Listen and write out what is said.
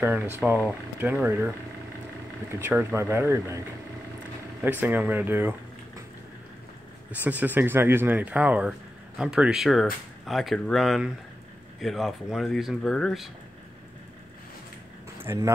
Turn a small generator that can charge my battery bank. Next thing I'm going to do, since this thing's not using any power, I'm pretty sure I could run it off one of these inverters and not.